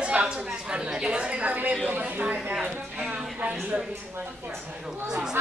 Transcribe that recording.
About to lose money.